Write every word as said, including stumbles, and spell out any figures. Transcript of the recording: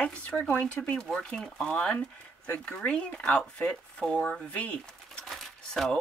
Next, we're going to be working on the green outfit for V. So